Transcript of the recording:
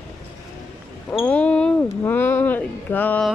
Oh my god.